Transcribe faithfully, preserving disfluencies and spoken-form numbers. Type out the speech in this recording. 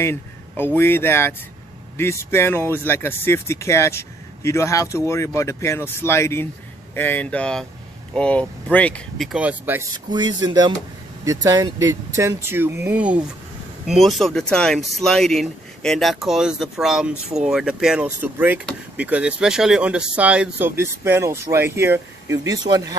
A way that this panel is like a safety catch. You don't have to worry about the panel sliding and uh, or break, because by squeezing them, they tend, they tend to move most of the time, sliding, and that causes the problems for the panels to break, because especially on the sides of these panels right here, if this one